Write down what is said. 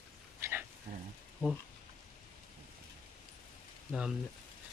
Oh.